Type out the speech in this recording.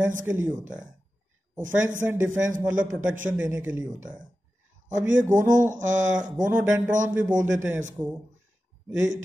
के लिए होता है। Offence and defence मतलब प्रोटेक्शन देने के लिए होता है। अब ये गोनोडेंड्रॉन भी बोल देते हैं इसको ये।